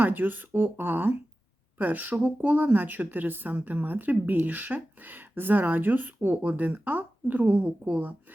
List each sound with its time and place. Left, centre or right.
0.0 s a woman's voice: right